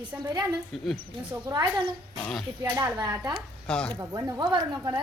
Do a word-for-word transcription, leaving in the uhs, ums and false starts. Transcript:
કિશનભાઈ રહ્યા ને, એનો છોકરો આવ્યો હતો ને, તે પેડા હાલવા હતા. હા. એટલે ભગવાનને હો વાર ન કરે.